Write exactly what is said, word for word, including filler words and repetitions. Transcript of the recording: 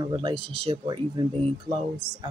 A relationship or even being close. I